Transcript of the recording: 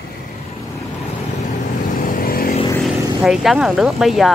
Thị trấn Cần Đước bây giờ.